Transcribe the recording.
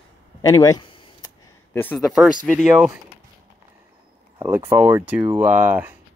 Anyway, this is the first video. I look forward to